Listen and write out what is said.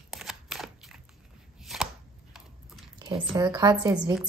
Okay, so the card says victory.